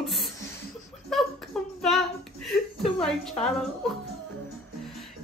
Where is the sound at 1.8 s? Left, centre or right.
Centre.